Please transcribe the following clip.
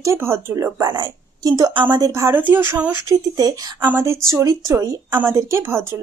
ভদ্রলোক বানায়, কিন্তু আমাদের ভারতীয় সংস্কৃতিতে আমাদের চরিত্রই আমাদেরকে ভদ্রলোক।